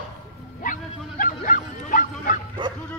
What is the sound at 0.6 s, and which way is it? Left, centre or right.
Speech, left.